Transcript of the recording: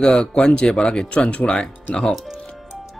这个关节把它给转出来，然后。